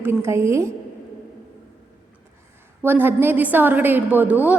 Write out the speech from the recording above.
ಉಪ್ಪಿನಕಾಯಿ. ಒಂದು 15 ದಿವಸ ಹೊರಗಡೆ ಇಡ್ಬೋದು.